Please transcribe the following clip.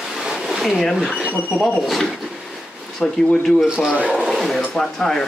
And look for bubbles. It's like you would do if you had a flat tire.